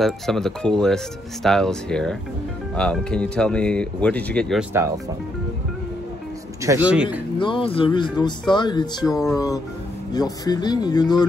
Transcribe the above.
Some of the coolest styles here. Can you tell me, where did you get your style from? Très chic. No, there is no style. It's your feeling. You know.